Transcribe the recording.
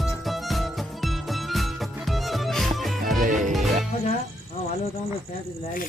अरे।